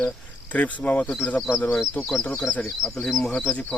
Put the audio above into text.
Thrips मावा तुडतुड्याचा प्रादुर्भाव आहे तो कंट्रोल करण्यासाठी आपल्याला ही महत्त्वाची.